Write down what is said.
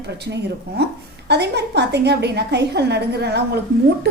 பிரச்சனை இருக்கும். அதே மாதிரி பார்த்தீங்க அப்படின்னா கைகள் நடுங்கிறதுனால உங்களுக்கு மூட்டு